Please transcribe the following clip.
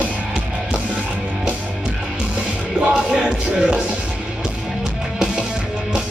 Dark entrance.